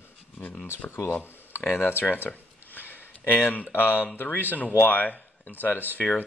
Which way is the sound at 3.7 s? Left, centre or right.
Left.